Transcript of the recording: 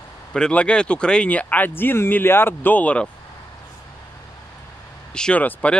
Предлагает Украине 1 миллиард долларов. Еще раз, порядка.